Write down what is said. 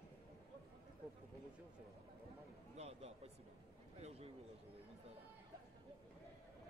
Фотку получил вчера? Нормально? Да, спасибо. Я уже и выложил ее в Инстаграм.